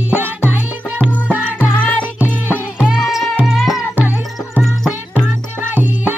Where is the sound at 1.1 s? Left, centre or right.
Left.